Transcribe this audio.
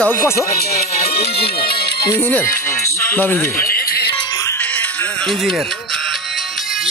हो कि कसो? Engineer Naveenji engineer.